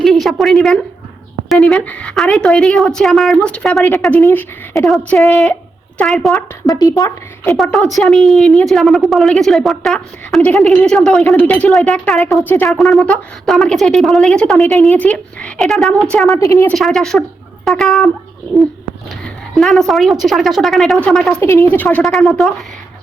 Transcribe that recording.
হিসাব করে নেবেন। আর এই তো এদিকে হচ্ছে আমার মোস্ট ফেভারিট একটা জিনিস, এটা হচ্ছে চায়ের পট বা টি পট। এই পটটা হচ্ছে আমি নিয়েছিলাম, আমার খুব ভালো লেগেছিলো এই পটটা। আমি যেখান থেকে নিয়েছিলাম তো ওইখানে দুইটাই ছিল, এটা একটা আর একটা হচ্ছে চার কোনার মতো। তো আমার কাছে এটাই ভালো লেগেছে, তো আমি এটাই নিয়েছি। এটার দাম হচ্ছে আমার থেকে নিয়েছে 450 টাকা, না না সরি, হচ্ছে 450 টাকা না, এটা হচ্ছে আমার কাছ থেকে নিয়েছে 600 টাকার মতো।